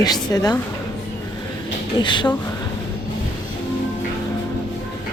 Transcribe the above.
Да? І що?